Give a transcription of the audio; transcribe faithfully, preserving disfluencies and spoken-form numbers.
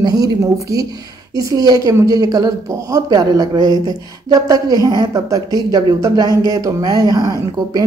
नहीं रिमूव की, इसलिए कि मुझे ये कलर बहुत प्यारे लग रहे थे। जब तक ये हैं तब तक ठीक, जब ये उतर जाएंगे तो मैं यहाँ इनको पेंट।